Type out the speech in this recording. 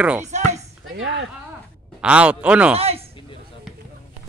Out, uno.